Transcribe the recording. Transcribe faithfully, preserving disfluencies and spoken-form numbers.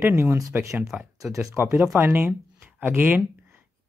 A new inspection file. So just copy the file name. Again,